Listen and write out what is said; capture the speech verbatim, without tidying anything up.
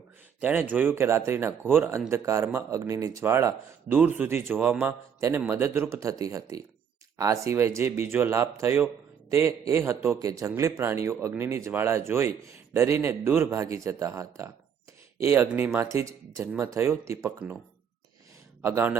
તેણે જોયું કે રાત્રિના ઘોર અંધકારમાં અગ્નિની જ્વાળા દૂર સુધી જોવામાં તેને મદદરૂપ થતી હતી. આ સિવાય જે બીજો લાભ થયો તે એ હતો કે જંગલી પ્રાણીઓ અગ્નિની જ્વાળા જોઈ ડરીને દૂર ભાગી જતા હતા. એ અગ્નિમાંથી જ જન્મ થયો દીપકનો. અગાઉના.